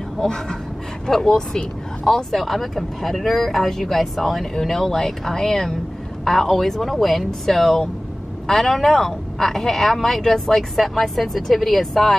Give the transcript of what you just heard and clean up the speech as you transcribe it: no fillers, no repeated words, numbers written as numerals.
No, but we'll see. Also, I'm a competitor, as you guys saw in Uno. Like, I always want to win, so I don't know. I might just like set my sensitivity aside.